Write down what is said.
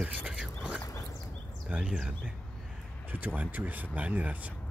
지금 난리 났네. 저쪽 안쪽에서 난리 났어.